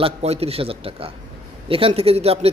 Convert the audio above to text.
1,35,000 টাকা। এখান থেকে যদি আপনি